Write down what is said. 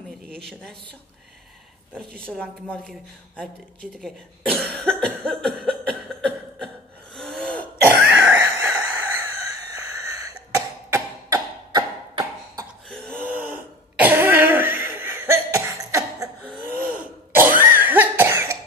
Mi riesce adesso, però ci sono anche modi che gente che.